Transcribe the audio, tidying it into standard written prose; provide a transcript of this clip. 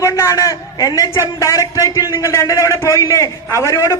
അതുകൊണ്ടാണ് NHM ഡയറക്ടറേറ്റിൽ നിങ്ങൾ 2 തവണ പോയില്ലേ, അവരോട്.